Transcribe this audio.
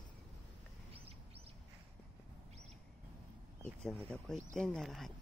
いつもどこ行ってんだろう、ハ。